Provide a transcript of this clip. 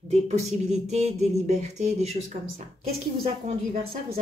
des possibilités, des libertés, des choses comme ça. Qu'est-ce qui vous a conduit vers ça? Vous